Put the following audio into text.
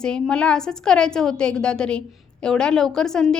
मला असंच करायचं होतं एकदा तरी. एवढ्या लवकर संधी.